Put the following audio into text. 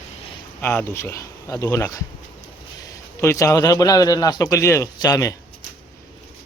આ આદુ છે, આદુ હો નાખ. થોડી ચા વધારે બનાવે એટલે નાસ્તો કરી લઈએ ચા મેં.